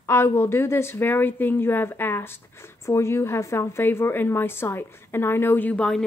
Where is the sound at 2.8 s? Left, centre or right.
Left.